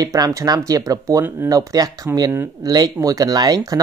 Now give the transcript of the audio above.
25ឆ្នាំជាប្រពន្ធនៅផ្ទះគ្មានលេខមួយកន្លែង។ ក្ន